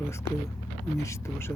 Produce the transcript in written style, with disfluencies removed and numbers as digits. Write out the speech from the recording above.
Русские уничтожили.